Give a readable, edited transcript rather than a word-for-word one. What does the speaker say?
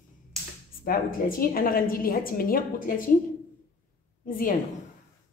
37، أنا غندير ليها 38 مزيانه.